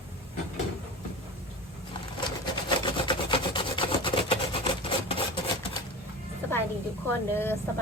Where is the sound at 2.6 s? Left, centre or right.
Centre.